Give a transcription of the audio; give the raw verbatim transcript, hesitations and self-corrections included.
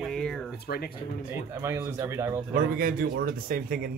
Where? It's right next to Ronin Eight. Am I gonna lose every die roll today? What are we gonna do? Order the same thing in